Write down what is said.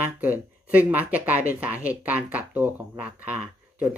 ากเกิน ซึ่งมักจะกลายเป็นสาเหตุการกลับตัวของราคา จน